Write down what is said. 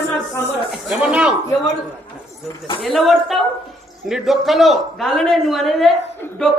నాకు సంబరం. ఏమన్నావు? ఎవడు ఎలా పడతావు? నీ డొక్కలో. గలనే నువ్వు అనేదే. డొక్క.